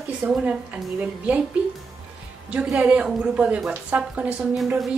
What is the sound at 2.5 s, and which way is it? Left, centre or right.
A woman's voice, centre.